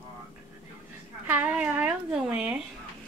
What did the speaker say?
Hi, how y'all doing?